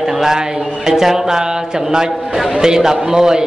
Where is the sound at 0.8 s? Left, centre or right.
Centre.